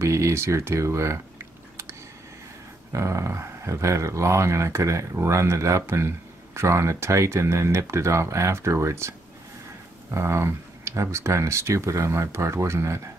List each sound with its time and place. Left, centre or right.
0.0 s speech: right
2.9 s speech: right
10.1 s speech: right